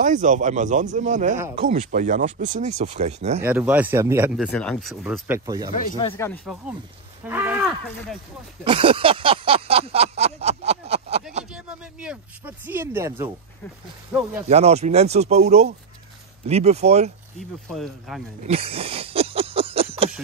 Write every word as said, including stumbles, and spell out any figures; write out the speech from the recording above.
Leise auf einmal, sonst immer, ne? Ja. Komisch, bei Janosch bist du nicht so frech, ne? Ja, du weißt ja, mir hat ein bisschen Angst und Respekt vor Janosch. Ich weiß gar nicht warum. Kann mir gar nicht, kann mir gar nicht vorstellen. Der geht ja immer mit mir spazieren denn so. So, jetzt. Janosch, wie nennst du es bei Udo? Liebevoll? Liebevoll rangeln.